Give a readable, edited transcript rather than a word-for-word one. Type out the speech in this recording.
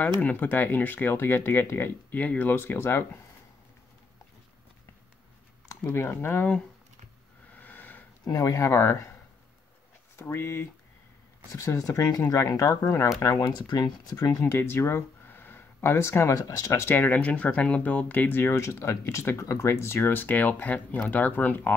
And then put that in your scale to get your low scales out. Moving on now. Now we have our 3 Supreme King Dragon Darkwurm and our 1 Supreme King Gate Zero. This is kind of a standard engine for a Pendulum build. Gate Zero is just a great zero scale. You know, Darkwurm's